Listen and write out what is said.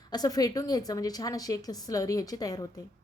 असं फेटून घ्यायचं, म्हणजे छान अशी एक स्लरी याची तयार होते.